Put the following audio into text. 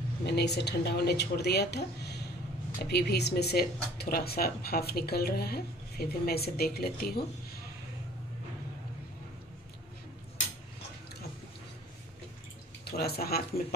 मैंने इसे ठंडा होने छोड़ दिया था। अभी भी इसमें से थोड़ा सा भाप निकल रहा है, फिर भी मैं इसे देख लेती हूँ। अब थोड़ा सा हाथ में।